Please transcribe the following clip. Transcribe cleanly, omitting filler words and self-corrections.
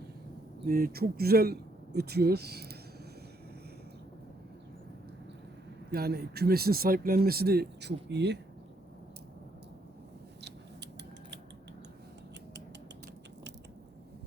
Çok güzel ötüyor. Yani kümesin sahiplenmesi de çok iyi.